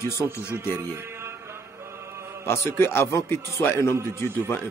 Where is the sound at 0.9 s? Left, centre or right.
Right.